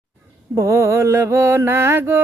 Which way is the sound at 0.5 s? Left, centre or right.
Right.